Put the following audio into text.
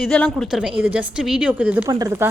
இதெல்லாம் கொடுத்துருவேன். இது ஜஸ்ட் வீடியோக்கு இது பண்ணுறதுக்காக.